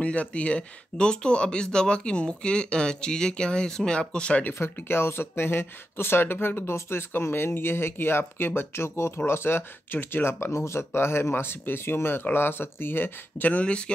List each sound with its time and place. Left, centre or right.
0.0 s speech: left
4.6 s speech: left
13.5 s speech: left